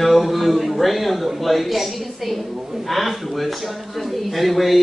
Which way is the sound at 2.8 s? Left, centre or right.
Centre.